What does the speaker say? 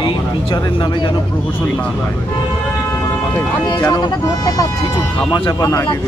এই বিচারের নামে যেন প্রহসন না হয়, যেন কিছু ধামাচাপা না।